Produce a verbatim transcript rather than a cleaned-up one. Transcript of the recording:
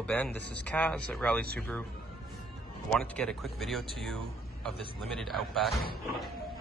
Ben, this is Kaz at Rally Subaru. I wanted to get a quick video to you of this limited Outback.